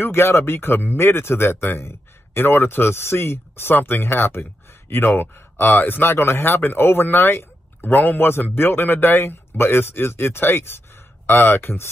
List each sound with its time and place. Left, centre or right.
0.0 s speech: left
7.8 s speech: left